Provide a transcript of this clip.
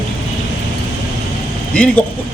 దీనికి ఒక